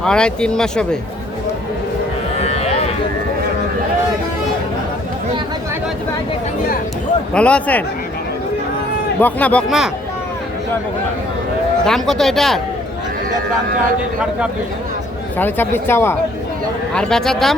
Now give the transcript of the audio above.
2.5-3 মাস হবে। ভালো আছেন? বকনা বকনা দাম কত এটার? 26.5 চাওয়া। আর বেচার দাম?